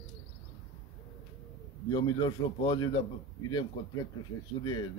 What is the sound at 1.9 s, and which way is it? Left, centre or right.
Speech, centre.